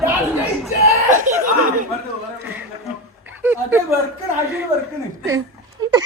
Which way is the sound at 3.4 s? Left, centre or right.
Centre.